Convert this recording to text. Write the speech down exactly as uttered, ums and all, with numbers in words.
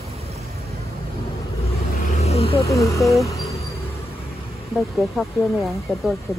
Engpawh chu ni se bike ke thlak tir mai ang petrol chhe.